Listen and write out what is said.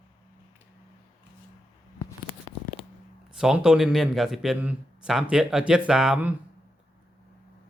สองตัวเน้นๆก็สิเป็น37 73